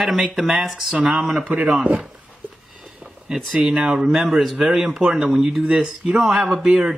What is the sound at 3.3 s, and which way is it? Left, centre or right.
Speech, centre.